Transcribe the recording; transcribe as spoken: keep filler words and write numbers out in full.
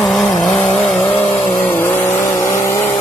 (no speech)